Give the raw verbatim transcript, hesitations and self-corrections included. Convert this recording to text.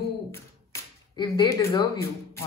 If they deserve you.